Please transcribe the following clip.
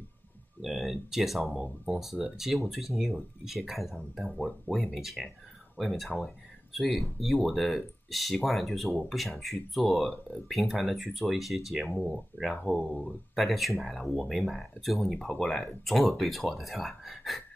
介绍某个公司。其实我最近也有一些看上的，但我也没钱，我也没仓位，所以以我的习惯就是我不想去做频繁的去做一些节目，然后大家去买了，我没买，最后你跑过来，总有对错的，对吧？